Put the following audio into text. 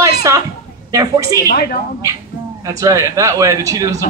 Livestock, therefore saving. That's right, and that way the cheetah doesn't